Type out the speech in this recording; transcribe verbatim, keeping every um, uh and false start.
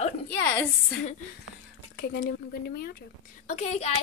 Yes. Okay, I'm gonna do, I'm gonna do my outro. Okay, guys.